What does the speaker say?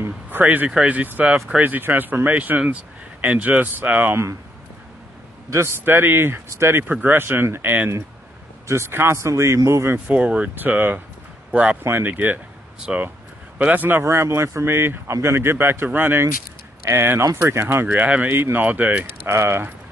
Crazy, crazy stuff, crazy transformations, and just steady, steady progression and just constantly moving forward to where I plan to get. So, but that's enough rambling for me. I'm gonna get back to running, and I'm freaking hungry. I haven't eaten all day.